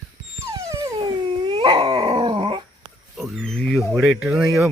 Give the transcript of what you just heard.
അയ്യോ, ഇവിടെ ഇട്ടിരുന്നെങ്കിൽ.